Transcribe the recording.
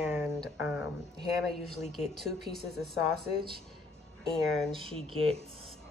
And Hannah usually get 2 pieces of sausage, and she gets